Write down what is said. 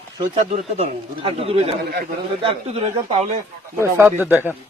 শহীদ sir, দূরত্ব ধরেন। একটু দূরে যান, একটু দূরে যান তাহলে। স্যার দেখেন।